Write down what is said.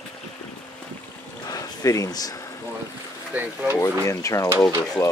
Fittings for the internal overflow.